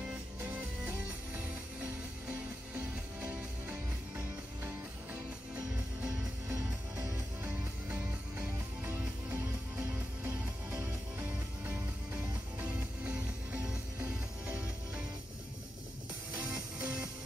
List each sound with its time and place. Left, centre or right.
0.4 s music: right
7.4 s music: centre
16.3 s music: centre